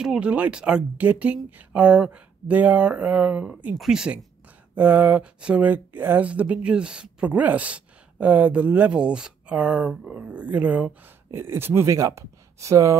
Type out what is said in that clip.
Delights are increasing. So as the binges progress, the levels are, it's moving up. So.